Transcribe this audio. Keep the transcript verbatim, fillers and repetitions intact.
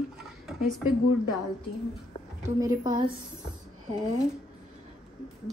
मैं इस पर गुड़ डालती हूँ। तो मेरे पास है।